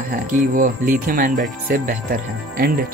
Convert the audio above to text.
है कि वो lithium ion battery से बेहतर है। एंड।